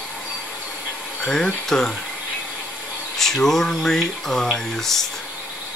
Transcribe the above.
Это черный аист.